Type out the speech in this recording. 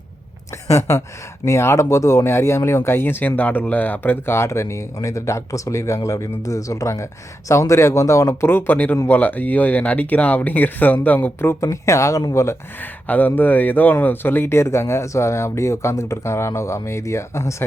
நீ ஆடும்போது உன்னை அறியாமலே உன் கையும் சேர்ந்து ஆடல, அப்புறம் எதுக்கு ஆடுற நீ, உன்னை இந்த டாக்டர் சொல்லியிருக்காங்களே அப்படின்னு வந்து சொல்கிறாங்க. சௌந்தர்யாவுக்கு வந்து அவனை ப்ரூவ் பண்ணிடணும் போல், ஐயோ இவன் நடிக்கிறான் அப்படிங்கிறத வந்து அவங்க ப்ரூவ் பண்ணியே ஆகணும் போல். அதை வந்து ஏதோ ஒன்று சொல்லிக்கிட்டே இருக்காங்க. ஸோ அவன் அப்படியே உட்காந்துக்கிட்டு இருக்கான் ராணவ் அமைதியாக.